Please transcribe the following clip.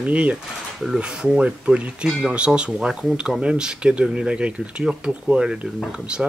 Le fond est politique dans le sens où on raconte quand même ce qu'est devenu l'agriculture, pourquoi elle est devenue comme ça.